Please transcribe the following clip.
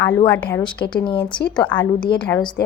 আলু আর ঢ্যাঁড়স কেটে নিয়েছি। তো আলু দিয়ে ঢ্যাঁড়স দিয়ে।